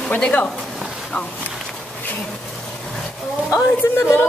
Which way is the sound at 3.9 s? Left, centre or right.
Left.